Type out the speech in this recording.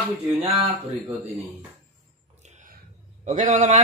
Videonya berikut ini. Oke teman-teman.